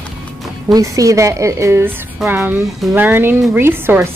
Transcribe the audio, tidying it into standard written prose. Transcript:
We see that it is from Learning Resources.